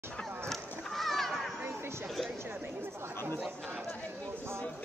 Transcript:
Very efficient, very sure. But he was like.